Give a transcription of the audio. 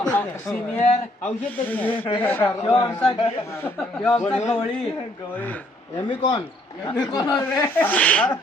Senior. औषध. ह्यो आमचा गवळी. एमी कोण?